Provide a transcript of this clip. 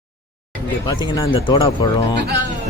இங்கே பார்த்தீங்கன்னா இந்த தோடா பழம்,